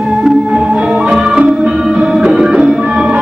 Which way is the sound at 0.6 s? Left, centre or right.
Right.